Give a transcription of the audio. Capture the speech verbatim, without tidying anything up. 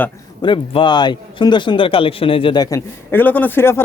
ওরে ভাই, সুন্দর সুন্দর কালেকশন। এই যে দেখেন, এগুলো কোনো সিরা।